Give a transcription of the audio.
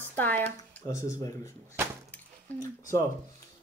Steger. Das ist wirklich nice. So.